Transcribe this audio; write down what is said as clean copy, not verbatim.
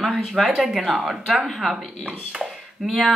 Mache ich weiter, genau. Dann habe ich mir